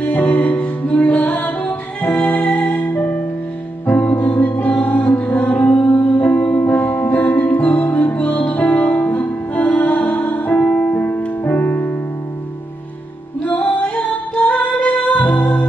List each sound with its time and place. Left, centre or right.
0.0 s music: left
3.9 s music: left
4.3 s music: left
13.5 s music: left